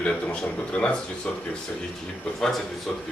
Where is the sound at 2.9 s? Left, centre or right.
Centre.